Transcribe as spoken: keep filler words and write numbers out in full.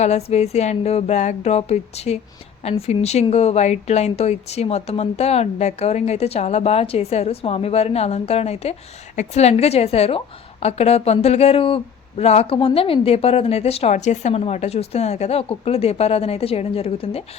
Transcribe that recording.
Colours వేసి and back drop ఇచ్చి and finishing white లైన్తో ఇచ్చి మొత్తం అంతా డెకోరింగ్ అయితే చాలా బాగా చేశారు. స్వామివారిని అలంకరణ అయితే ఎక్సలెంట్గా చేశారు. అక్కడ పంతులు గారు రాకముందే మేము దీపారాధన అయితే స్టార్ట్ చేస్తామన్నమాట. చూస్తున్నారు కదా, ఒక్కొక్కరు దీపారాధన అయితే చేయడం జరుగుతుంది.